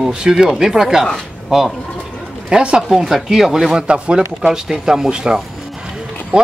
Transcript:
Silvio, vem pra cá. Ó, essa ponta aqui, ó, vou levantar a folha pro Carlos tentar mostrar.